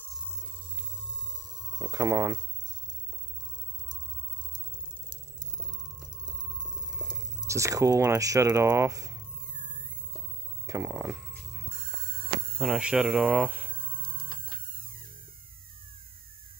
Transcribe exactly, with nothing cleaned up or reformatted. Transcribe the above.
Oh, come on. This is cool when I shut it off. Come on. When I shut it off.